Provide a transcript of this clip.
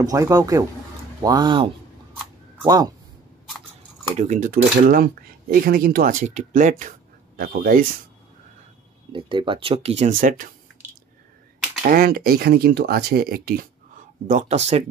ভয় পাও কেউ? ওয়াও ওয়াও, এটাও কিন্তু তুলে ফেললাম। এইখানে কিন্তু আছে একটি প্লেট, দেখো গাইস, দেখতেই পাচ্ছ kitchen set. And এইখানে কিন্তু আছে একটি ডক্টর সেট।